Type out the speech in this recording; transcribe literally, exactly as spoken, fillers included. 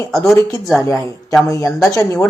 अधोरेखित झाले आहे. त्यामुळे यंदाच्या निवडणुकीत.